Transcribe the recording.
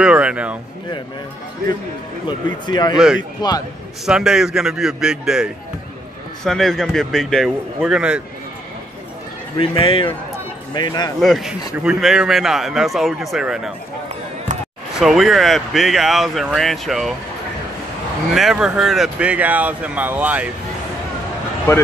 Real right now. Yeah, man. Look, BT out here, Look, he's plotting. Sunday is gonna be a big day. Sunday is gonna be a big day. We're gonna. We may or may not. Look, we may or may not, and that's all we can say right now. So we are at Big Al's in Rancho. Never heard of Big Al's in my life, but